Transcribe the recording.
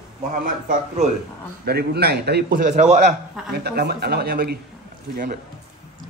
Muhammad Fakrul dari Brunei, tapi post dekat Sarawak lah. Yang tak alamat, alamat jangan bagi. So jangan.